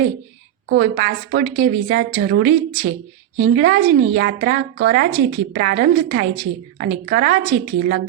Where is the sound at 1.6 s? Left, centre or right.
Right.